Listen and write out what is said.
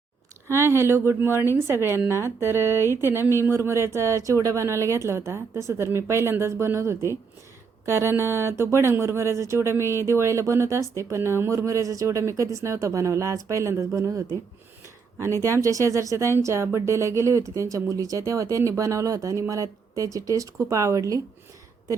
हां, hello, good morning सगळ्यांना. तर इथे ना मी मुरमुऱ्याचा चिवडा बनवायला घेतला होता. तसं तर मी पहिल्यांदाच बनवत होते, कारण तो भडंग मुरमुऱ्याचा चिवडा मी दिवाळीला बनवत असते, पण मुरमुऱ्याचा चिवडा मी कधीच नव्हता बनवला. आज पहिल्यांदाच बनवत होते. आणि ते आमच्या शेजारच्या त्यांच्या बड्डेला गेले होते त्यांच्या मुलीच्या, तेव्हा त्यांनी बनवला होता आणि मला त्याची टेस्ट खूप आवडली. तर.